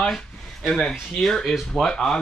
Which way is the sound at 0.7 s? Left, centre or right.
Centre.